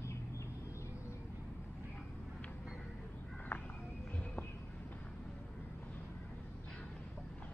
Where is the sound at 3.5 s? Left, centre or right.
Left.